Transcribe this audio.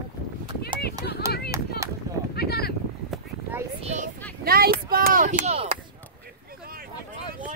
Nice, Heath. Nice ball, Heath.